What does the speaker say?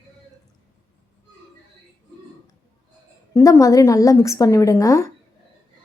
இந்த மாதிரி நல்லா மிக்ஸ் பண்ணி விடுங்க.